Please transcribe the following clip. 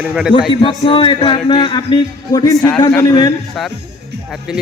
কর্তৃপক্ষ এটা আপনি কঠিন সিদ্ধান্ত নেবেন। স্যার তিনি।